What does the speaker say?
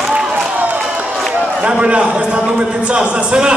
Najbolja estradna umetnica za sve nas.